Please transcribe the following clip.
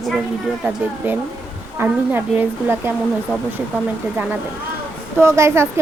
পুরো ভিডিওটা দেখবেন। আর মিনা ড্রেসগুলো কেমন হয়েছে অবশ্যই কমেন্টে জানাবেন। তো গাইস, আজকে।